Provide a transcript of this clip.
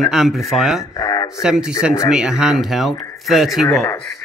Amplifier, 70 centimeter handheld, 30 watts.